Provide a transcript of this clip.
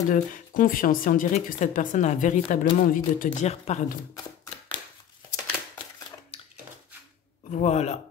De confiance. Et on dirait que cette personne a véritablement envie de te dire pardon. Voilà.